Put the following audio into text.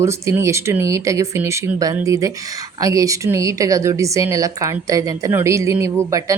ತೋರಿಸ್ತೀನಿ ಎಷ್ಟು ನೀಟಾಗಿ ಫಿನಿಶಿಂಗ್ ಬಂದಿದೆ, ಹಾಗೆ ಎಷ್ಟು ನೀಟಾಗಿ ಅದು ಡಿಸೈನ್ ಎಲ್ಲ ಕಾಣ್ತಾ ಇದೆ ಅಂತ. ನೋಡಿ, ಇಲ್ಲಿ ನೀವು ಬಟನ್.